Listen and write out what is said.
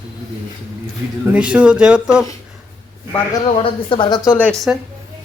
মিশু যেহেতু বার্গারের অর্ডার দিচ্ছে, বার্গার চলে এসছে।